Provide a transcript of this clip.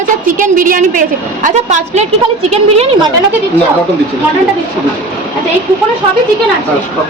আচ্ছা, চিকেন বিরিয়ানি পেয়েছে। আচ্ছা, 5 প্লেট কি খালি চিকেন বিরিয়ানি, মাটনও কি দিচ্ছ? না, মটন দিচ্ছি না। মটনটা দিচ্ছ না। আচ্ছা, এই কুপনে সবই চিকেন আছে? হ্যাঁ, সব।